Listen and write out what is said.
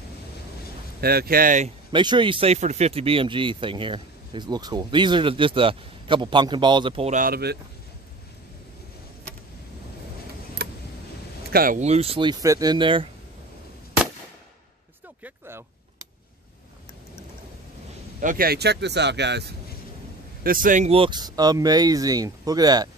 Okay, make sure you save for the 50 BMG thing here. This looks cool. These are just a couple pumpkin balls I pulled out of it. It's kind of loosely fitting in there. It's still kick though. Okay, check this out, guys. This thing looks amazing. Look at that.